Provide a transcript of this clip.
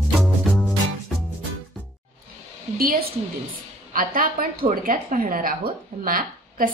Dear students, आता आपण थोडक्यात पाहणार आहोत मॅप.